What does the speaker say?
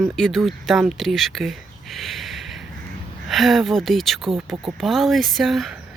Ідуть там трішки водичку покупалися.